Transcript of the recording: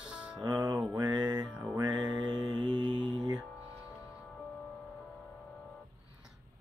Away, away.